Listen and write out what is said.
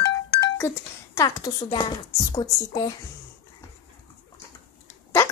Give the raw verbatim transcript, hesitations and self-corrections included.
Cât cactusul de ascuțite. Dacă